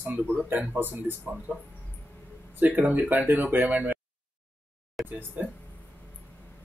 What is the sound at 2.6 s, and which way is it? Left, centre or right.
Speech, right.